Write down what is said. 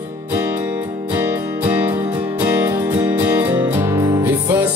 If I